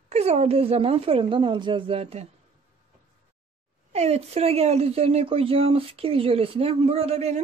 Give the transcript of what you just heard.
Kızardığı zaman fırından alacağız zaten. Evet, sıra geldi üzerine koyacağımız kivi jölesine. Burada benim